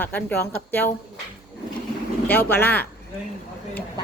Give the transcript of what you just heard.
ผักกันจองกับแจ่ว แจ่วปลาร้า